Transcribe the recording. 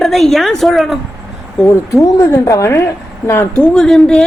ஏன் சொல்லணும்? ஒரு தூங்குகின்றவன் நான் தூங்குகின்றேன்.